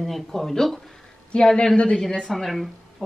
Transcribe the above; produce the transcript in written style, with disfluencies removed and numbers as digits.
Koyduk. Diğerlerinde de yine sanırım.